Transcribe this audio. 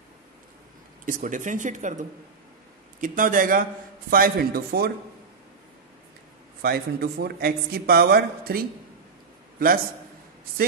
इसको डिफ्रेंशिएट कर दो, कितना हो जाएगा 5 into 4, 5 into 4 x की power 3 plus 6।